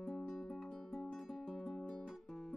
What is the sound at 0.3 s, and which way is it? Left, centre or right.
Music, centre.